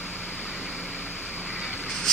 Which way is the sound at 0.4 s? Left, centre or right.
Centre.